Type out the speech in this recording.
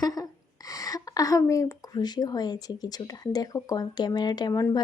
আমি খুশি হয়েছি কিছুটা। দেখো ক্যামেরাটা এমনভাবে।